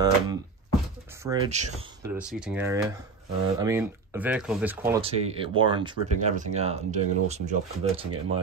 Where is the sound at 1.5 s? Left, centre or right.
Right.